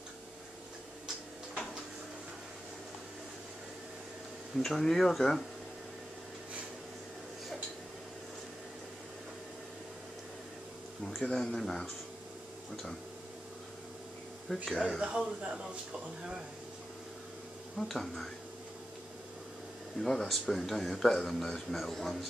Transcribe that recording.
Enjoying your yogurt? Well, get that in their mouth. Well done. Good girl. The whole of that log's put on her own. Well done, mate. You like that spoon, don't you? Better than those metal ones.